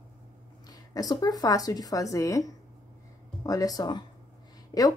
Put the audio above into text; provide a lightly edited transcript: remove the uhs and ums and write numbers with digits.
É super fácil de fazer, olha só. Eu